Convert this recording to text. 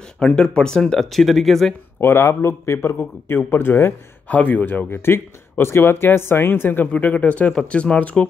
100% अच्छी तरीके से, और आप लोग पेपर को के ऊपर जो है हावी हो जाओगे, ठीक। उसके बाद क्या है, science and computer का टेस्ट है 25 मार्च को।